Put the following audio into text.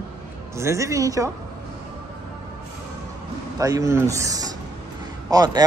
220, ó. Tá aí uns... Ó, é